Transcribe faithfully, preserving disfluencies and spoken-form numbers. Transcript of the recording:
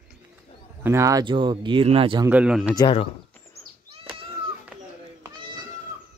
અને આ જો ગીરના જંગલનો નજારો.